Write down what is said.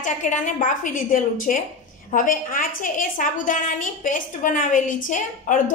કાચા કેળાને બાફી લીધેલું છે. હવે આ છે એ સાબુદાણાની પેસ્ટ બનાવેલી છે. અડધો